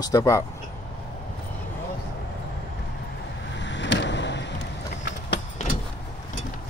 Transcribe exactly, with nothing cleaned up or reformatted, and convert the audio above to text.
Step out.